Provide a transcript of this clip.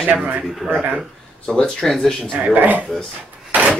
Need to Never mind. be We're done. productive. So let's transition to All right, your bye. office.